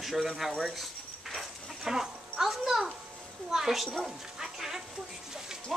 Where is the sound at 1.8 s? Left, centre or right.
Centre.